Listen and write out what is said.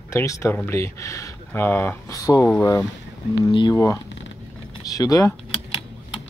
300 рублей. Всовываем его сюда.